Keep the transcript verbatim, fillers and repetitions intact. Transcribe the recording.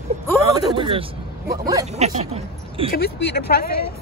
Ooh, what? What? Can we speed the process?